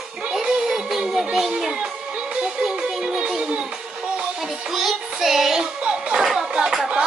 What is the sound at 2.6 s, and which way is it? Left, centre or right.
Music, right.